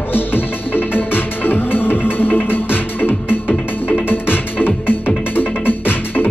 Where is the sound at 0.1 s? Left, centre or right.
Left.